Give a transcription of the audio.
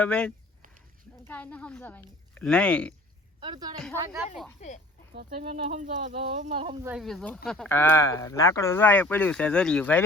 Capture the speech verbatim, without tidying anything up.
બેન? કાંઈ ન સમજાવવાની. નહીં. અડધો ભાગ આપો. તો તમે ન સમજાવો તો અમારે સમજાવી દો. હા, લાકડું જો આ પડ્યું છે જર્યું ભાઈ.